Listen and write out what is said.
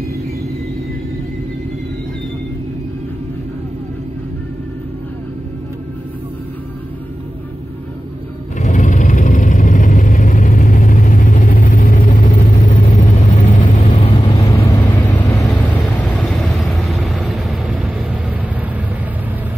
(no speech)